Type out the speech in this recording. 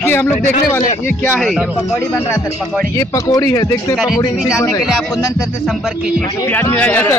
ये हम लोग देखने वाले हैं, ये क्या है? ये पकौड़ी बन रहा है सर, पकौड़ी। ये पकौड़ी है, देखते हैं पकौड़ी जानने के लिए आप कुंदन सर से संपर्क कीजिए। प्याज।